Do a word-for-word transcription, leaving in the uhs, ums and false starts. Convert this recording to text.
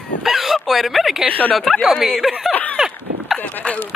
Wait a minute, can't show no taco meat. Yes. That is.